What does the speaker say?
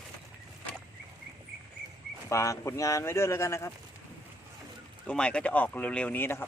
ฝากผลงานไว้ด้วยแล้วกันนะครับ ตัวใหม่ก็จะออกเร็วๆนี้นะครับ